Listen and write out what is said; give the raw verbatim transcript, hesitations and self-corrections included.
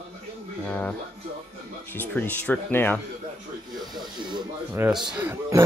Uh, she's pretty stripped now. What else?